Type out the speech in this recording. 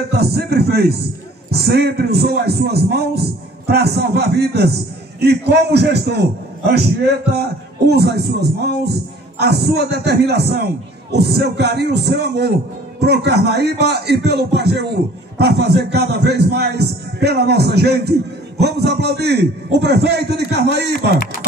Sempre fez, sempre usou as suas mãos para salvar vidas. E como gestor, Anchieta usa as suas mãos, a sua determinação, o seu carinho, o seu amor pro Carnaíba e pelo Pajeú, para fazer cada vez mais pela nossa gente. Vamos aplaudir o prefeito de Carnaíba,